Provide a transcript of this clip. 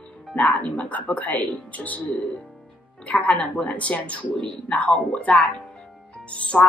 那你们可不可以就是看看能不能先处理，然后我再刷。